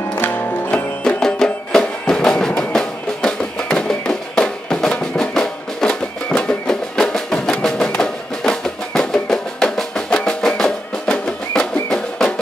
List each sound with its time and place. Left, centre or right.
0.2 s music: left
1.0 s music: centre
11.9 s music: centre